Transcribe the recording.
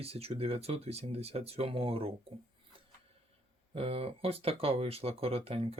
1987 року. Ось така вийшла коротенька.